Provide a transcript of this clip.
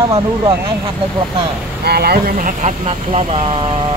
ម៉ានូរាល់ថ្ងៃហាត់នៅក្លឹបណា? ឥឡូវខ្ញុំហាត់នៅក្លឹប។